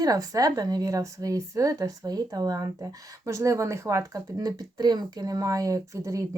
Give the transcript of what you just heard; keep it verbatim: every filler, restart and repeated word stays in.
Віра в себе, невіра в свої сили та свої таланти. Можливо, нехватка підтримки немає від рідних.